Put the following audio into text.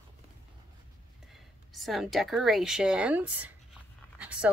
Some decorations. I'm so